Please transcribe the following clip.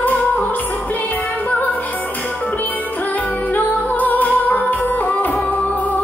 Se plimbă printre noi.